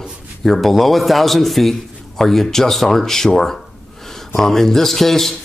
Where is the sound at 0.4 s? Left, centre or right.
Centre.